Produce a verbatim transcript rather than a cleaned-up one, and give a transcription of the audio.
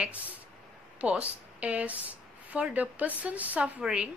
Next post is for the person suffering.